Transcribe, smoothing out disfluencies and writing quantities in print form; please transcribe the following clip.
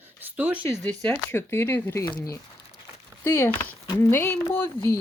164 гривні. Теж неймовірно.